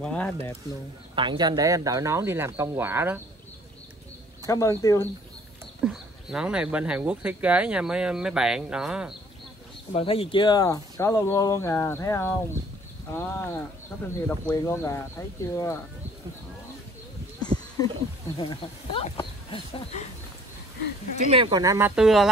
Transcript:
Quá đẹp luôn. Tặng cho anh để anh đội nón đi làm công quả đó. Cảm ơn Tiêu. Nón này bên Hàn Quốc thiết kế nha mấy bạn đó. Các bạn thấy gì chưa? Có logo luôn à, thấy không? À, có thương hiệu độc quyền luôn à, thấy chưa? Chúng em còn amateur.